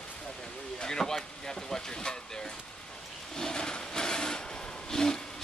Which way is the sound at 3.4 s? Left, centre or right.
Centre.